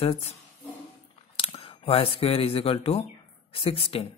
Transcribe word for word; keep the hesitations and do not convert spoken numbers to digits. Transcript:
तसंच y square is equal to sixteen.